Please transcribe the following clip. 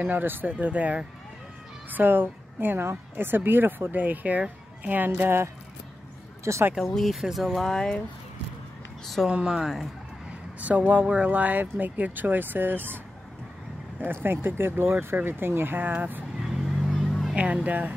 Notice that they're there. So, you know, it's a beautiful day here. And just like a leaf is alive, so am I. So while we're alive, make good choices. Thank the good Lord for everything you have. And